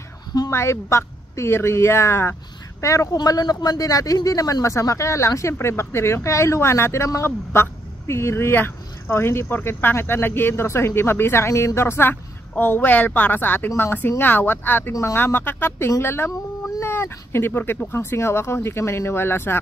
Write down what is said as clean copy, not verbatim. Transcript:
May bakterya. Pero kung malunok man din natin, hindi naman masama. Kaya lang, siyempre bakterya. Kaya iluwa natin ang mga bakterya. O, hindi porket pangit ang nag-i-endorso, hindi mabisa ang ini-endorsa. O well, para sa ating mga singaw at ating mga makakating lalamunan. Hindi porket mukhang singaw ako, hindi kayo maniniwala sa